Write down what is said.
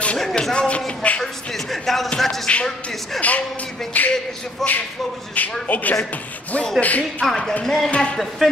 Cause I don't even rehearse this. Dollars, I just murk this. I don't even care cause your fucking flow is just worthless. Okay. With the beat on, your man has to finish.